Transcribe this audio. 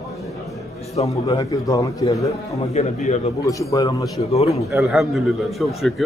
İstanbul'da herkes dağınık yerde ama gene bir yerde buluşup bayramlaşıyor. Doğru mu? Elhamdülillah, çok şükür.